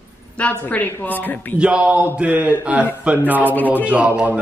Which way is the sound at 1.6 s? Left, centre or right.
Centre.